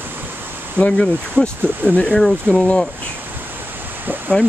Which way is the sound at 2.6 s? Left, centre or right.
Centre.